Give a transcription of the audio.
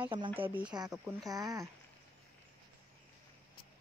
ให้กำลังใจบีค่ะ ขอบคุณค่ะ